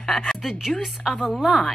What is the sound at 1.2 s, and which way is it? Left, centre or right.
Speech, right.